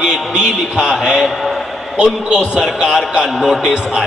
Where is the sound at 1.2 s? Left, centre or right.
Centre.